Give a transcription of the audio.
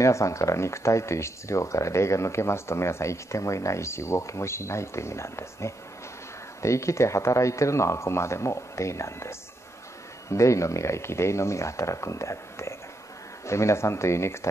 皆さんから肉体という質量から霊が抜けますと、皆さん生きてもいないし動きもしないという意味なんですね。で、生きて働いてるのはあくまでも霊なんです。霊のみが生き、霊のみが働くんであって、で、皆さんという肉体